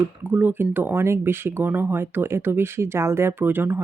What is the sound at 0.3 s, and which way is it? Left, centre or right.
Speech, right.